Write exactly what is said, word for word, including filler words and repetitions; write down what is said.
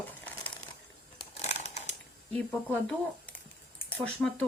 І покладу по шматочку.